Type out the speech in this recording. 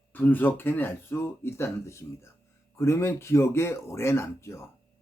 분석해낼 수 있다는 뜻입니다. 그러면 기억에 오래 남죠.